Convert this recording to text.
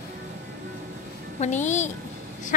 วันนี้